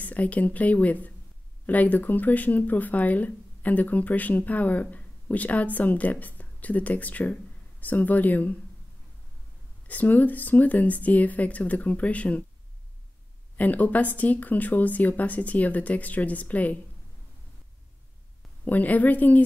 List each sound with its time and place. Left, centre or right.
0.0 s speech: left
9.8 s speech: left
13.6 s speech: left
18.7 s speech: left